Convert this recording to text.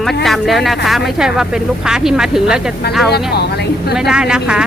มัดจำแล้วนะคะ ไม่ใช่ว่าเป็นลูกค้าที่มาถึงแล้วจะ มาเลือก เอาเนี่ย ของอะไร ไม่ได้นะคะ